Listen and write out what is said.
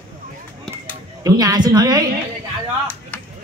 Chủ nhà xin hỏi ý.